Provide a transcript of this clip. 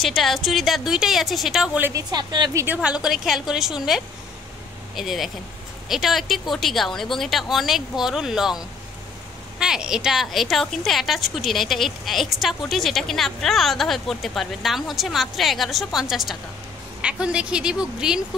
সেটা চুড়িদার দুইটাই আছে, সেটাও বলে দিচ্ছি, আপনারা ভিডিও ভালো করে খেয়াল করে শুনবেন। এই যে দেখেন, এটাও একটি কোটি গাউন এবং এটা অনেক বড় লং। হ্যাঁ, এটাও কিন্তু অ্যাটাচ কুটি না, এটা এক্সট্রা কোটি, যেটা কিনা আপনারা আলাদাভাবে পরতে পারবেন। দাম হচ্ছে মাত্র 1150 টাকা। এখন দেখিয়ে দিব গ্রিন।